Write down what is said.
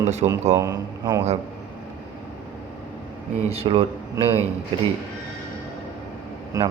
ผสมของเราครับ มีชูรส เนย กะทิ น้ำ